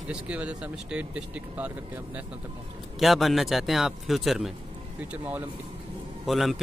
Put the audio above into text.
जिसकी वजह से हम स्टेट डिस्ट्रिक्ट पार करके अब नेशनल तक पहुँचे। क्या बनना चाहते हैं आप फ्यूचर में? फ्यूचर में ओलंपिक। ओलंपिक।